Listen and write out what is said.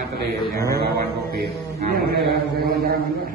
Tadi yang relawan COVID. Nah, boleh ya.